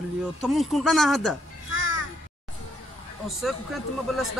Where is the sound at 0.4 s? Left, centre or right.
Centre.